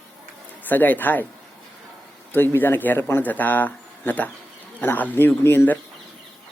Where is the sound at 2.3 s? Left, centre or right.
Left.